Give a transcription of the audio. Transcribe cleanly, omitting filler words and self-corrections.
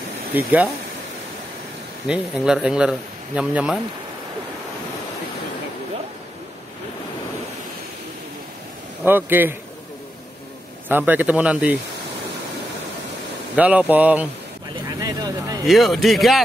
Tiga. Ini angler-angler nyam-nyaman. Oke. Sampai ketemu nanti. Galopong. Yuk digas.